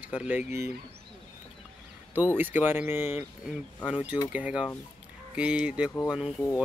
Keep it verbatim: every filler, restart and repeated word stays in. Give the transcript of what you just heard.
कर लेगी। तो इसके बारे में अनुज कहेगा कि देखो अनु को।